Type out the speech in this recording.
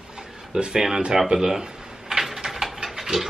The fan on top of the